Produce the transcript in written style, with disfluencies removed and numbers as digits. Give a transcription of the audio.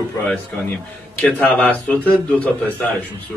Surprise کنیم که توسط دو تا پسرشون.